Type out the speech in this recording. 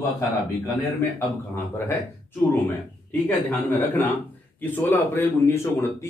खारा बीकानेर में, अब कहां पर है? चूरू में। ठीक है, ध्यान में रखना कि 16 अप्रैल 1929।